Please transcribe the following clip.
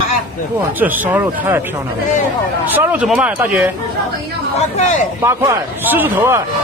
哇，这烧肉太漂亮了！烧肉怎么卖，大姐？ 8块。 8块，狮子头啊。